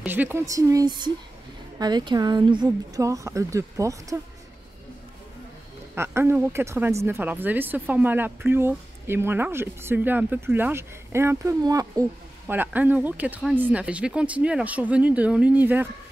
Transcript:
Je vais continuer ici avec un nouveau butoir de porte à 1,99 €. Alors vous avez ce format-là plus haut et moins large, et puis celui-là un peu plus large et un peu moins haut. Voilà, 1,99 €. Je vais continuer. Alors je suis revenue dans l'univers.